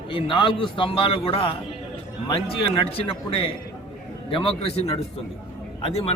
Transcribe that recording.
ఈ నాలుగు స్తంభాలు కూడా మంచిగా నడిచినప్పుడే డెమోక్రసీ నడుస్తుంది. అది మన.